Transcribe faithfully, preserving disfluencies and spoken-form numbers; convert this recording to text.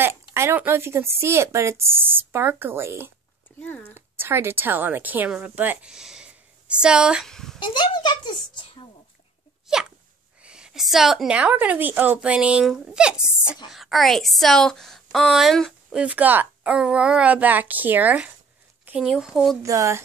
I don't know if you can see it, but it's sparkly. Yeah. It's hard to tell on the camera, but so. And then we got this towel. Yeah. So now we're going to be opening this. Okay. All right, so um, we've got Aurora back here. Can you hold the